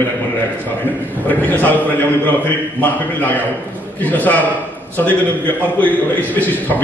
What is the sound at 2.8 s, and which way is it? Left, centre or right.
A man's voice, left.